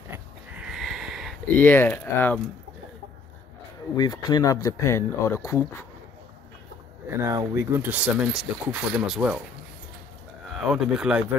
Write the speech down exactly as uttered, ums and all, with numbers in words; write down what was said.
Yeah, um, we've cleaned up the pen or the coop, and uh, we're going to cement the coop for them as well. I want to make life very